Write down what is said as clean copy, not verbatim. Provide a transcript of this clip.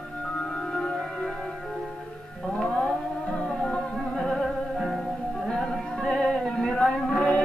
Erzähl mir ein.